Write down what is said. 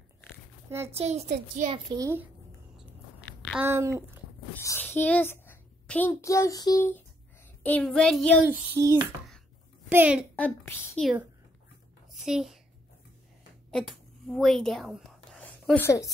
Now change to Jeffy. Here's Pink Yoshi and Red Yoshi's bed up here. See? It's way down.